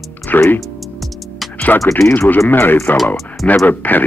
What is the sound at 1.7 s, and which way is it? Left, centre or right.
A man's voice, left.